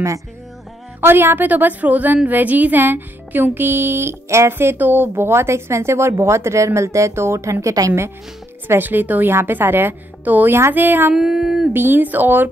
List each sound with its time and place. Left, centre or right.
1.0 s a woman's voice: right
7.6 s a woman's voice: right
8.6 s a woman's voice: right
11.1 s a sound: centre
11.7 s a woman's voice: right